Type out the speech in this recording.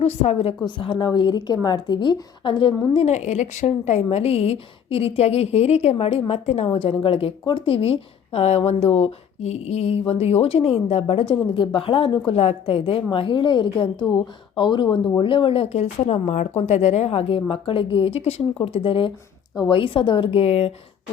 3,000ಕ್ಕೂ ಸಹ ನಾವು ಏರಿಕೆ ಮಾಡ್ತೀವಿ. ಅಂದರೆ ಮುಂದಿನ ಎಲೆಕ್ಷನ್ ಟೈಮಲ್ಲಿ ಈ ರೀತಿಯಾಗಿ ಏರಿಕೆ ಮಾಡಿ ಮತ್ತೆ ನಾವು ಜನಗಳಿಗೆ ಕೊಡ್ತೀವಿ. ಒಂದು ಈ ಒಂದು ಯೋಜನೆಯಿಂದ ಬಡ ಜನರಿಗೆ ಬಹಳ ಅನುಕೂಲ ಆಗ್ತಾ ಇದೆ. ಮಹಿಳೆಯರಿಗೆ ಅಂತೂ ಅವರು ಒಂದು ಒಳ್ಳೆ ಒಳ್ಳೆಯ ಕೆಲಸನ ಮಾಡ್ಕೊತಾ ಇದ್ದಾರೆ. ಹಾಗೆ ಮಕ್ಕಳಿಗೆ ಎಜುಕೇಷನ್ ಕೊಡ್ತಿದ್ದಾರೆ, ವಯಸ್ಸಾದವ್ರಿಗೆ.